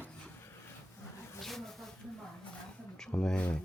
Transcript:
전에.